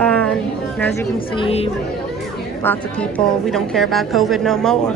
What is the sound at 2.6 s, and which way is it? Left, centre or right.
A woman's voice, centre.